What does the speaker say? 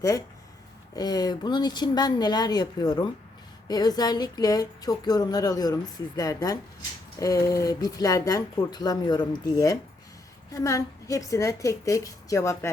Bunun için ben neler yapıyorum ve özellikle çok yorumlar alıyorum sizlerden. Bitlerden kurtulamıyorum diye. Hemen hepsine tek tek cevap.